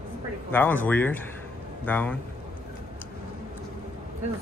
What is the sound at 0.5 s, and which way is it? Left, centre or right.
Speech, centre.